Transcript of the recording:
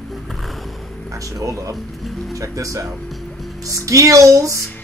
Actually, hold up. Check this out. Skills!